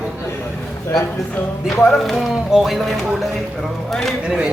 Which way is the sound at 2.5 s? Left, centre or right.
Centre.